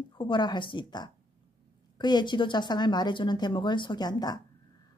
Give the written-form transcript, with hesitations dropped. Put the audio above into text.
후보라 할 수 있다. 그의 지도자상을 말해주는 대목을 소개한다.